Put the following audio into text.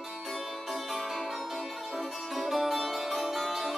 (no speech)